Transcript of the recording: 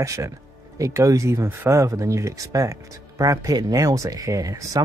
It goes even further than you'd expect. Brad Pitt nails it here. Some